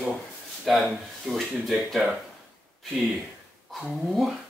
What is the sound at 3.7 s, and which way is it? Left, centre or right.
Speech, centre.